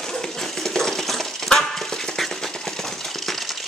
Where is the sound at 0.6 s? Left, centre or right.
Centre.